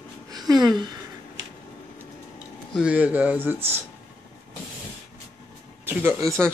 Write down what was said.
Yeah, guys, it's